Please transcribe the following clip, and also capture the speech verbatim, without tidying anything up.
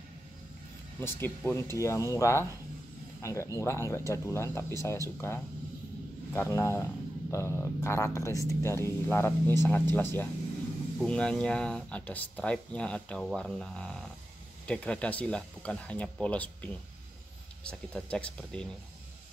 Meskipun dia murah, anggrek murah, anggrek jadulan, tapi saya suka karena eh, karakteristik dari larat ini sangat jelas ya. Bunganya ada stripe-nya, ada warna degradasi lah, bukan hanya polos pink. Bisa kita cek seperti ini.